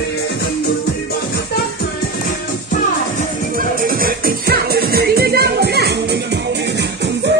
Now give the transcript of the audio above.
Stop. Ha. Ha. Tingnan mo na.